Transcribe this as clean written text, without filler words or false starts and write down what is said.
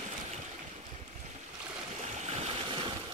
(no speech)